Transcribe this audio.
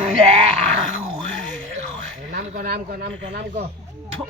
নাম কো, নাম কো, নাম কো, নাম কো।